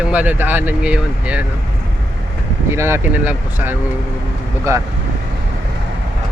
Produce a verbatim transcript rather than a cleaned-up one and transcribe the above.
Yung madadaanan ngayon, ayan, no? Hindi lang natin alam kung saan lugar.